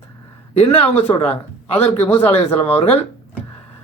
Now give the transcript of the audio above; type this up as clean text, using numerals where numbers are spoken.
என்ன அவங்க சொல்கிறாங்க. அதற்கு மூசா அலைஹிஸ்ஸலாம் அவர்கள்,